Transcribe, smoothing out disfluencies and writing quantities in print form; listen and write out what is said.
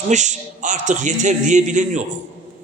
Artık yeter diyebilen yok.